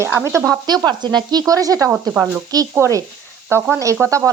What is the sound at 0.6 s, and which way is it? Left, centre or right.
Speech, right.